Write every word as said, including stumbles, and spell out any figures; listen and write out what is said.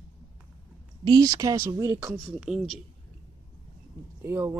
These cats really come from Engine. They are.